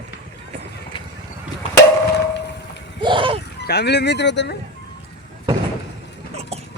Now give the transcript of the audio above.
સાંભળ્યું મિત્રો તમે?